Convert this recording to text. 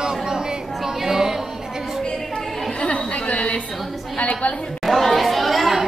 Con el eso. Vale, ¿cuál es el?